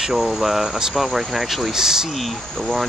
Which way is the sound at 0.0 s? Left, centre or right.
Centre.